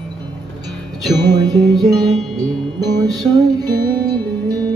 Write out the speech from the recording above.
在記憶年內想起你。